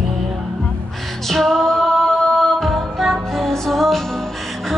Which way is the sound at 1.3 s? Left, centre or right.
Centre.